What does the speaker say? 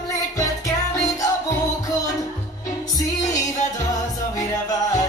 Lépned kell még a bókod, szíved az, amire vár.